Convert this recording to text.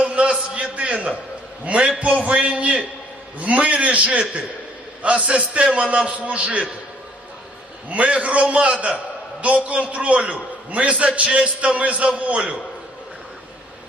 В нас єдина. Ми повинні в мирі жити, а система нам служити. Ми громада до контролю, ми за честь та ми за волю.